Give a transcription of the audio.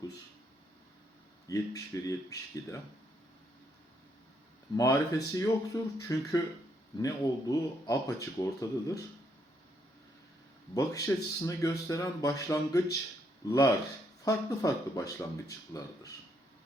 71-72'de. Marifesi yoktur çünkü ne olduğu apaçık ortadadır. Bakış açısını gösteren başlangıçlar farklı farklı başlangıçlardır.